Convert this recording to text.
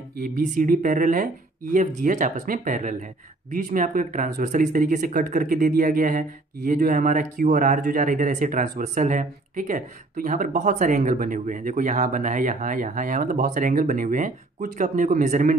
ABCD parallel है, EFGH आपस में पैरेलल है। बीच में आपको एक ट्रांसवर्सल इस तरीके से कट करके दे दिया गया है। ये जो है हमारा Q और R जो जा रहा है इधर ऐसे ट्रांसवर्सल है, ठीक है। तो यहाँ पर बहुत सारे एंगल बने हुए हैं, देखो यहाँ बना है, यहाँ यहाँ यहाँ, मतलब बहुत सारे एंगल बने हुए हैं। कुछ का अपने को मेजरमेंट।